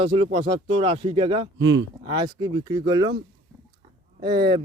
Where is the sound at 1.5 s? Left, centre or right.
Right.